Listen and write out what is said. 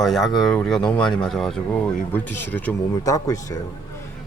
약을 우리가 너무 많이 맞아가지고 이 물티슈로 좀 몸을 닦고 있어요.